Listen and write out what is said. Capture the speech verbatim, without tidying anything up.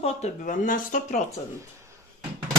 Robotę byłam na sto procent.